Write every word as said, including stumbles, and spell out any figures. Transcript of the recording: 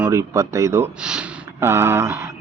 ನೂರ ಇಪ್ಪತ್ತೈದು.